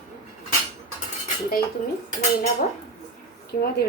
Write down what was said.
दही तुम्ही महिनाभर किंवा 1.5.